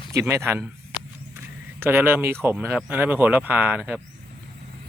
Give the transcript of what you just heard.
กินไม่ทัน ก็จะเริ่มมีขมนะครับ อันนั้นเป็นโหระพานะครับ